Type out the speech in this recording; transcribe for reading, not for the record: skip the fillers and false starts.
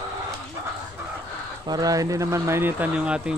Para hindi naman mainitan yung ating